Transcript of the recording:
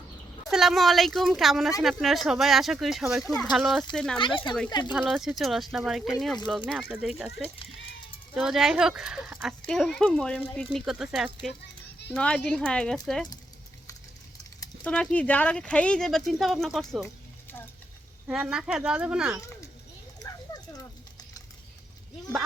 আসসালামু আলাইকুম, কেমন আছেন আপনারা সবাই? আশা করি সবাই খুব ভালো আছেন। আমরা সবাই খুব ভালো আছি। চলে আসলাম আরেকটা নিয়ে ব্লগ নিয়ে আপনাদের কাছে। তো যাই হোক, আজকে মরিয়ম পিকনিক করতেছে। আজকে 9 দিন হয়ে গেছে। তোমরা কি যাওয়ার আগে খাইয়েই যাবে চিন্তা ভাবনা করছো? হ্যাঁ, না খাইয়ে যাওয়া যাবে না।